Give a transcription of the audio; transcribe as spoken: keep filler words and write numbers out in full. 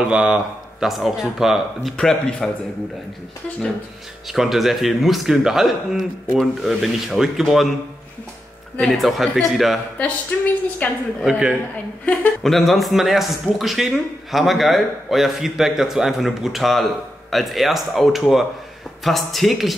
War das auch Ja. super. Die Prep lief halt sehr gut eigentlich. Das stimmt. Ne? Ich konnte sehr viel Muskeln behalten und äh, bin nicht verrückt geworden. Bin Naja. jetzt auch halbwegs wieder. Da stimme ich nicht ganz mit äh, Okay. ein. Und ansonsten mein erstes Buch geschrieben. Hammergeil. Euer Feedback dazu einfach nur brutal. Als Erstautor fast täglich.